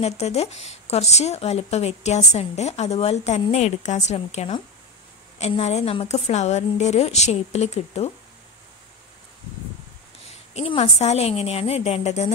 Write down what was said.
മുന്നത്തത് കുറച്ച് വലുപ്പ വ്യത്യാസമുണ്ട്. അതുപോലെ തന്നെ എടുക്കാൻ ശ്രമിക്കണം, എന്നാലേ നമുക്ക് ഫ്ലവറിന്റെ ഒരു ഷേപ്പിൽ കിട്ടൂ. ഇനി മസാല എങ്ങനെയാണ് ഇടേണ്ടതെന്ന്